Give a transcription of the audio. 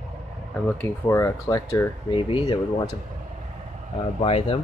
I'm looking for a collector maybe that would want to buy them.